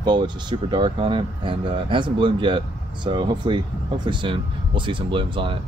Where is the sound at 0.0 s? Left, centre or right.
Centre.